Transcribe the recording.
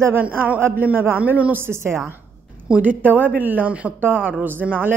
بنقعه قبل ما بعمله نص ساعة. ودي التوابل اللي هنحطها على الرز: معلقه.